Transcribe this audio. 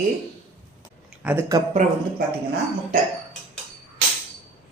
அதுக்கப்புறம் வந்து பார்த்திங்கன்னா முட்டை.